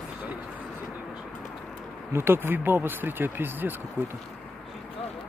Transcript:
Ну так въебал, посмотрите, а пиздец какой-то.